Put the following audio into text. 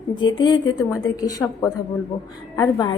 যেতে যেতে তোমাদেরকে সব কথা বলবো। আর।